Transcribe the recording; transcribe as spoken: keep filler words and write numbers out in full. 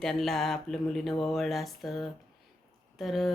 त्यांना आपल्या मुलीनं ओवाळलं असतं. तर.